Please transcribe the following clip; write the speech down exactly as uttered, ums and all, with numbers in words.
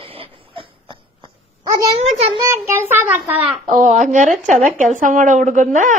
ಅದ್ ಹೆಂಗ ಚೆನ್ನಾಗಿ ಕೆಲಸ ಮಾಡ್ತಾರ. ಓ, ಹಂಗಾರೆ ಚೆನ್ನಾಗ್ ಕೆಲಸ ಮಾಡೋ ಹುಡುಗನ್ನ.